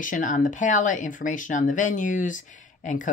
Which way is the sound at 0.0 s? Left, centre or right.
Left.